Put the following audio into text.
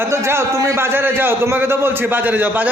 তো যাও, তুমি বাজারে যাও, তোমাকে তো বলছি বাজারে যাও, বাজার।